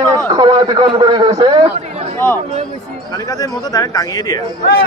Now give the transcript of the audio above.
সময় অতিক্ৰম কৰি গৈছে। কালিকাজে মতো ডাইৰেক্ট দাঙিয়ে দিয়ে।